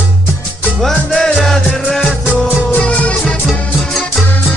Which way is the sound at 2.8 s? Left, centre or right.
Left.